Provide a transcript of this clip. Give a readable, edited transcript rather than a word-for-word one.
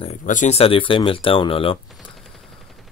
بچه، این 117 Meltdown. حالا.